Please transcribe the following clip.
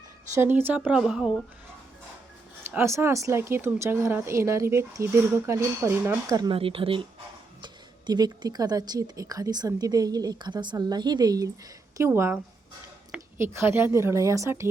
शनीचा प्रभाव असा असला की तुमच्या घरात येणारी व्यक्ती दीर्घकालीन परिणाम करणारी ठरेल. ती व्यक्ती कदाचित एखादी संधी देईल, एखादा सल्लाही देईल किंवा एखाद्या निर्णयासाठी.